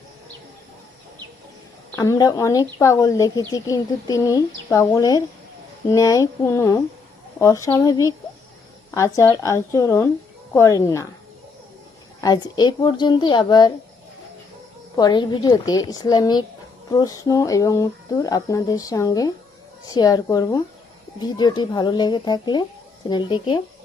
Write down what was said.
আমরা অনেক পাগল দেখেছি, কিন্তু তিনি পাগলের ন্যায় কোনো অস্বাভাবিক আচার আচরণ করেন না। আজ এ পর্যন্তই। আবার পরের ভিডিওতে ইসলামিক প্রশ্ন এবং উত্তর আপনাদের সঙ্গে শেয়ার করব। ভিডিওটি ভালো লেগে থাকলে চ্যানেলটিকে।